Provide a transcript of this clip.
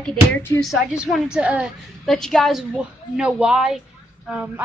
A day or two, so I just wanted to let you guys know why.